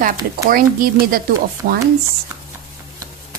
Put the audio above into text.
Capricorn, give me the Two of Wands.